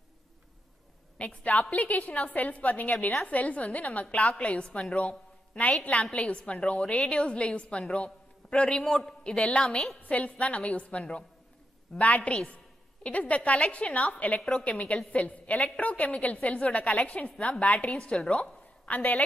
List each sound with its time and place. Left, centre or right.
1.1 s a woman's voice: left